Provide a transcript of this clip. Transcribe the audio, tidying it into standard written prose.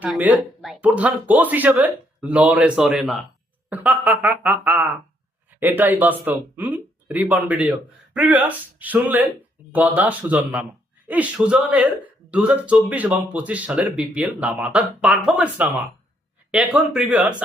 টিমের প্রধান কোচ হিসেবে লড়ে চড়ে না। এটাই বাস্তব। রিপন ভিডিও প্রিভিয়াস শুনলেন গদা সুজন নামা। এই সুজনের 2024 এবং 25 সালের বিপিএল নামা, তার পারফরমেন্স নামা। এখন প্রিভিয়াস।